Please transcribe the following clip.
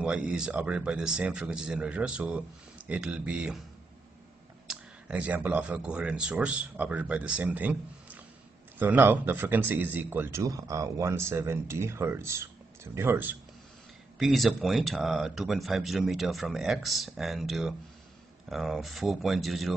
Y is operated by the same frequency generator, so it will be an example of a coherent source operated by the same thing. So now the frequency is equal to 170 hertz. 70 hertz. P is a point 2.50 meter from X and 4.00